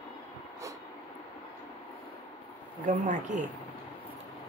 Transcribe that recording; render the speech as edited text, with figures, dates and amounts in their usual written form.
ગમ્મા કે.